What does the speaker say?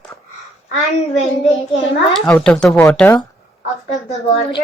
And when they came up out of the water, out of the water.